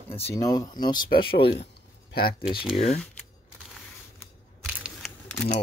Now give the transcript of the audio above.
Let's see, no special pack this year. No